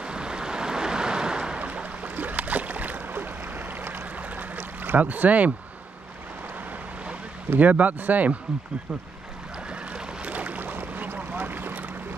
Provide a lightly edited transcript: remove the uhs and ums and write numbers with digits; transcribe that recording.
About the same. Yeah, about the same.